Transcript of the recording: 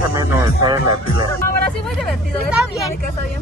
Menos estar en la fila. No, pero sí muy divertido. Está bien. Está bien.